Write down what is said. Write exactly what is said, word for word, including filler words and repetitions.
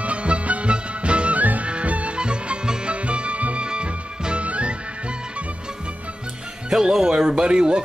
Hello, everybody. Welcome.